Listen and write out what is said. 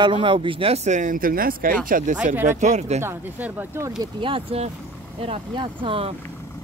Lumea obișnuia să se întâlnească aici de sărbători. Da, de sărbători, de piață, era piața.